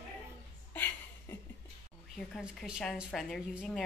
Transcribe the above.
Here comes Christiana's friend. They're using their